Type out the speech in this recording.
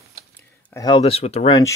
I held this with the wrench.